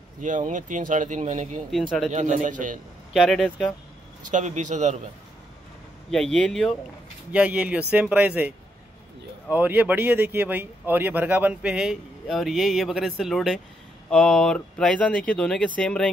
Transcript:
ये होंगे 3-3.5 महीने की। 3-3.5 महीने की। क्या रेट है इसका? इसका भी 20,000 रुपये। या ये लियो या ये लियो, सेम प्राइस है। और ये बड़ी है देखिए भाई, और ये भरगाबन पे है और ये बकरे से लोड है। और प्राइस देखिए दोनों के सेम रहेंगे।